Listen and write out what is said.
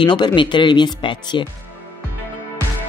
Per mettere le mie spezie.